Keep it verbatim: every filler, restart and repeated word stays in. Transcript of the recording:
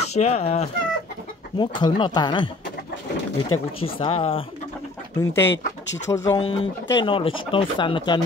Sẽ mua khởi nó tà này để cho cũng chỉ xã mình tê chỉ cho rong cái nó là chỉ tao san là cho.